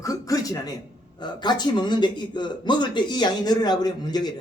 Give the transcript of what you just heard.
그렇진 않아요. 같이 먹는데 먹을 때 이 양이 늘어나 버리면 문제가 일어나요.